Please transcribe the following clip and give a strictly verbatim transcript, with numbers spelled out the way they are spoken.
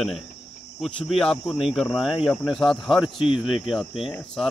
है, कुछ भी आपको नहीं करना है, ये अपने साथ हर चीज़ लेके आते हैं सारा।